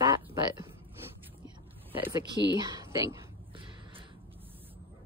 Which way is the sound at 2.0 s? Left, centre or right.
Centre.